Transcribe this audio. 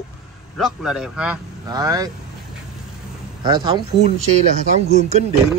Rất là đẹp ha. Đấy. Hệ thống full xe là hệ thống gương kính điện.